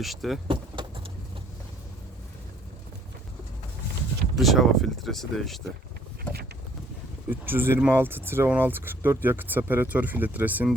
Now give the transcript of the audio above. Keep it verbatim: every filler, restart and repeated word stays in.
Değişti. Dış hava filtresi değişti. üç yüz yirmi altı on altı kırk dört yakıt separatör filtresini.